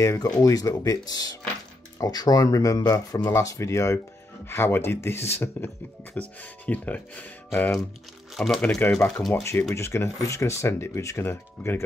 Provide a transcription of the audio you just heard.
We've got all these little bits. I'll try and remember from the last video how I did this because, you know, I'm not going to go back and watch it. We're just gonna send it. We're gonna go.